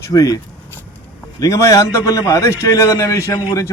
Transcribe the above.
మర్చిపోయి లింగమయ్య హంతకుల్ని అరెస్ట్ చేయలేదనే విషయం గురించి.